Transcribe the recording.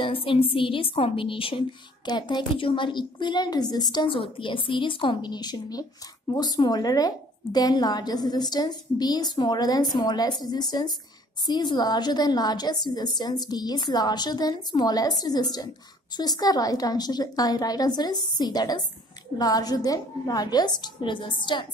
In series combination. कहता है कि जो हमारी equivalent resistance होती है series combination में वो smaller है than largest resistance, B is smaller than smallest resistance, C is larger than largest resistance, D is larger than smallest resistance. So इसका right answer is C, that is larger than largest resistance.